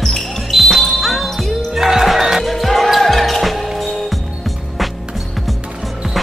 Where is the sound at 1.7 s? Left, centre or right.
Centre.